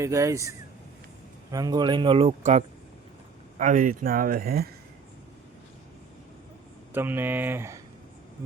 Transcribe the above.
Guys, રંગોળીનો look કાંક આવી રીતના આવે છે. તમને.